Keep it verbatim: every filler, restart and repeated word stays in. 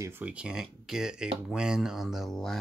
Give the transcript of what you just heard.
See if we can't get a win on the last.